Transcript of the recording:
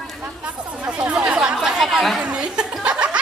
รับส่งมาให้ คืนนี้